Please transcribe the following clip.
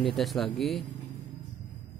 Dites lagi.